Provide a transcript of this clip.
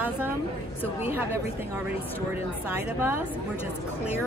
So we have everything already stored inside of us. We're just clear.